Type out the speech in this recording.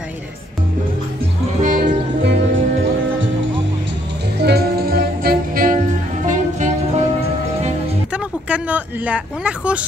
Aires. Estamos buscando una joya.